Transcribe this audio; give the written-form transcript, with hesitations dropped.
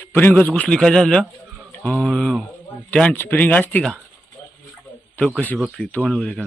स्प्रिंगच घुसली. काय झालं? त्यांची स्प्रिंग असते का? तो कशी बघते तोंड.